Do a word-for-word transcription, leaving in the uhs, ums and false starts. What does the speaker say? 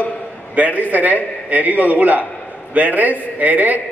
Berriz ere egingo dugula. Berriz ere.